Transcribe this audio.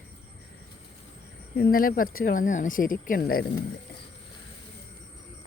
ഇന്നലെ പറിച്ച് കളഞ്ഞതാണ്, ശരിക്കുണ്ടായിരുന്നത്.